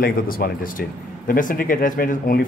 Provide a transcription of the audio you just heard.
Length of the small intestine. The mesenteric attachment is only